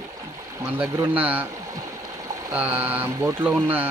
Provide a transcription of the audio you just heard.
మన దగ్గర ఉన్న బోట్లో ఉన్న.